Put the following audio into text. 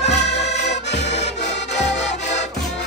(no speech)